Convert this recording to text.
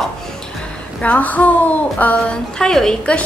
然后，它有一个。